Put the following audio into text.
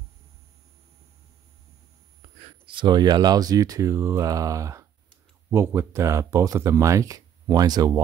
So it allows you to work with both of the mic. One is a